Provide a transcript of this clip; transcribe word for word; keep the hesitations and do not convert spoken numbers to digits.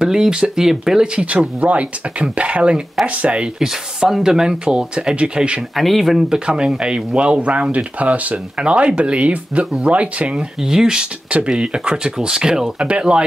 Believes that the ability to write a compelling essay is fundamental to education and even becoming a well-rounded person. And I believe that writing used to be a critical skill, a bit like